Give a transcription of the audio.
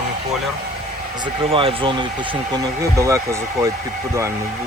Колір. Закривають зону відпочинку ноги, далеко заходять під педальну.